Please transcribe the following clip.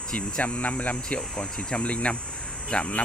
955 triệu còn 905, giảm.